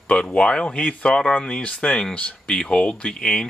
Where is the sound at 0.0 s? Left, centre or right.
Centre.